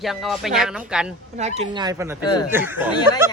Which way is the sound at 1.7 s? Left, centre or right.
Centre.